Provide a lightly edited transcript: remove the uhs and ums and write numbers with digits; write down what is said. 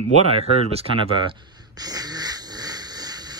What I heard was kind of a